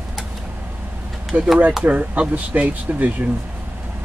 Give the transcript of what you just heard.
The director of the state's division.